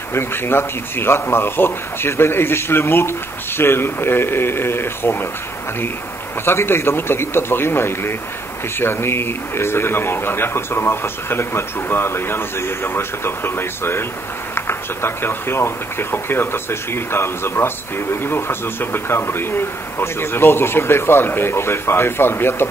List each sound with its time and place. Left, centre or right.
0.1 s speech: left
6.4 s speech: left